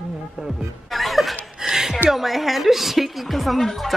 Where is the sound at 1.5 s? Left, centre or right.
Centre.